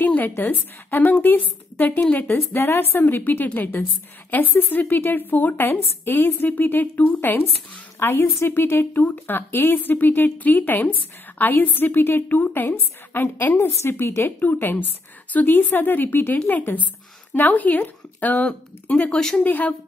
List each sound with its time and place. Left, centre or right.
0.0 s a sound: left
0.3 s speech: left
2.0 s speech: left
2.2 s speech: left
19.0 s speech: centre
19.4 s speech: left